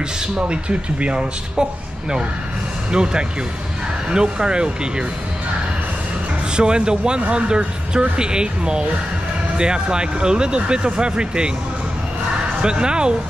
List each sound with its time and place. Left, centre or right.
0.5 s speech: right
6.5 s speech: right
12.6 s speech: right